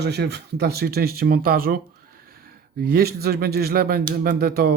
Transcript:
Się w dalszej części montażu. Jeśli coś będzie źle, będę to